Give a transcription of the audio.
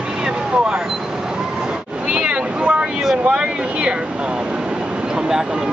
Media before. Leanne, who are you and why are you here? Come back on the